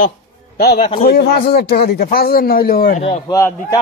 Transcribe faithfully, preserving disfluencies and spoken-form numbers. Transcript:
দাও ভাই। কই পাঁচ হাজার টাকা দিতে, পাঁচ হাজার না হইলে হয় না। আরে হুয়া দিতা।